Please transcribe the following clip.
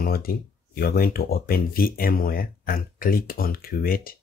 Downloading, you are going to open VMware and click on create.